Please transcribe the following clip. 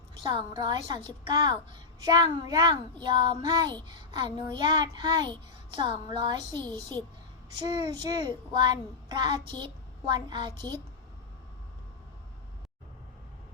239 让 让 ยอมให้ อนุญาตให้ 240 日 日 วัน พระอาทิตย์ วันอาทิตย์。